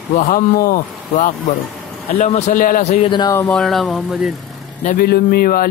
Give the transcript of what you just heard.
وهم وأكبر. اللهم صل على سيدنا ومولانا محمد نبي الأمي.